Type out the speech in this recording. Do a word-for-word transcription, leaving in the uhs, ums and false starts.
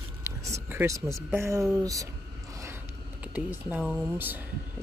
Some Christmas bows. Look at these gnomes.